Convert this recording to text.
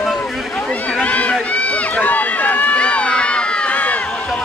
Natuurlijk die concurrentie mee. Kijk, concurrentie mee.